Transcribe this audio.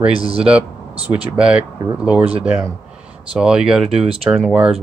Raises it up, switch it back, it lowers it down. So all you got to do is turn the wires.